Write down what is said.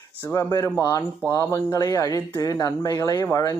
சிவபெருமான் பாவங்களை அழித்து நன்மைகளை வழங்க.